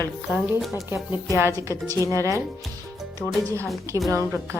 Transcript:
رکھاں گے تاں کہ اپنے پیاز کچے نہ رہن، تھوڑے جیہے ہلکے براؤن رکھاں۔